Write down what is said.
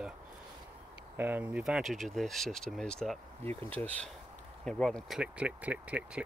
And the advantage of this system is that you can just, rather than click, click, click, click, click,